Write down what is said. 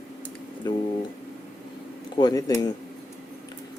ดู ขั้วนิดนึง